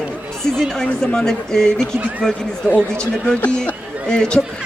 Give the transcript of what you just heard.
Sizin aynı zamanda vekillik bölgenizde olduğu için ve bölgeyi çok